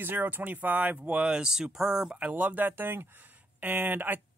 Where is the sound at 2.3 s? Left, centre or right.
Right.